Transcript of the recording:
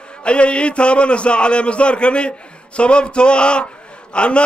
Ayay ii taabanaysaa caleemasaarkani, sababtoo ah.